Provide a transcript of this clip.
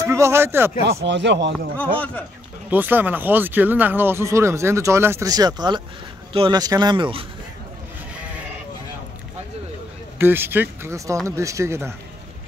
Pul baho aytyapmiz. Ha, hozir. Do'stlar, mana hozir keldi, narx-navosini so'raymiz. Endi joylashtirishyapti. Hali joylashgan ham yo'q. Beshkek, Qirg'izistonning Beshkekidan.